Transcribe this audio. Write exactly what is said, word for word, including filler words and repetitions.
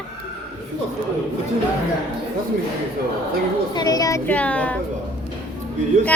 휴가 쓰고 그 친구 다섯 명 중에서 자기 휴가 쓰고 살려줘. 이게.